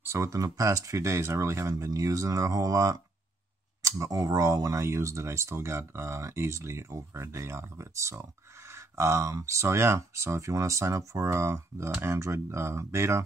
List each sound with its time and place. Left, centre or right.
0.0 s speech: right